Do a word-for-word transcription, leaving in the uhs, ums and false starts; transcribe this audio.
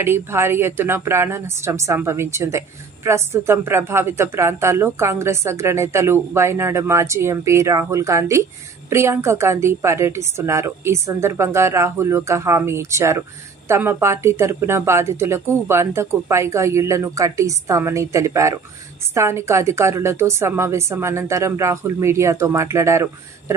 భారీ ఎత్తున ప్రాణ నష్టం సంభవించింది. ప్రస్తుతం ప్రభావిత ప్రాంతాల్లో కాంగ్రెస్ అగ్రనేతలు వయనాడు మాజీ ఎంపీ రాహుల్ గాంధీ, ప్రియాంక గాంధీ పర్యటిస్తున్నారు. ఈ సందర్భంగా రాహుల్ ఒక హామీ ఇచ్చారు. తమ పార్టీ తరపున బాధితులకు వందకు పైగా ఇళ్లను కట్టి ఇస్తామని తెలిపారు. స్థానిక అధికారులతో సమావేశం అనంతరం రాహుల్ మీడియాతో మాట్లాడారు.